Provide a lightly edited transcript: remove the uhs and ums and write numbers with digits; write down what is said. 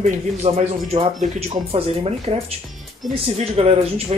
Bem-vindos a mais um vídeo rápido aqui de como fazer em Minecraft. E nesse vídeo, galera, a gente vai